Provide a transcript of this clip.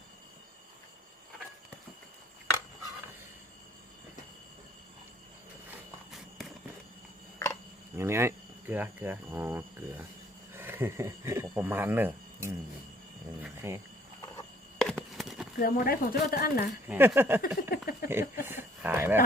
อย่างนี้ไอ้ เกลือ เกลือ อ๋อ เกลือ พอประมาณเนอะ โอเค เกลือหมดได้ ผงชูรสตะอั้นนะ แม่น ขายแล้ว